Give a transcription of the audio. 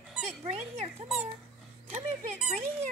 Vic, bring it here. Come here. Come here, Vic. Bring it here.